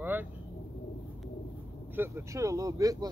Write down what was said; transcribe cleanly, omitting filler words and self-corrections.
All right. Clip the tree a little bit, but.